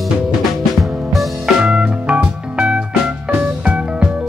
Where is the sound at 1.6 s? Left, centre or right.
Centre.